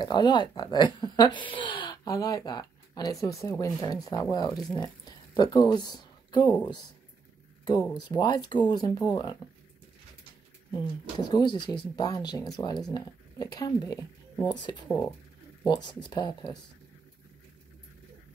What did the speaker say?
I like that though. I like that. And it's also a window into that world, isn't it? But gauze, gauze, gauze. Why is gauze important? Because gauze is used in bandaging as well, isn't it? It can be. What's it for? What's its purpose?